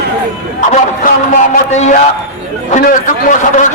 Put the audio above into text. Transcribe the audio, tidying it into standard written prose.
আবু আফসান মোহাম্মদ ইয়া, senior যুগ্ম সাধারণ।